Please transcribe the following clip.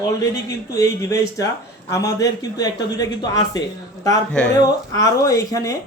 Already কিন্তু এই ডিভাইসটা আমাদের কিন্তু একটা দুইটা কিন্তু আছে, তারপরেও আরো এখানে।